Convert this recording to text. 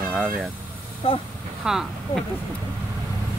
Gracias. हाँ।